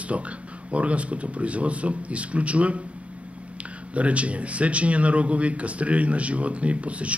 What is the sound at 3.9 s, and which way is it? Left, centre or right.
Speech, right.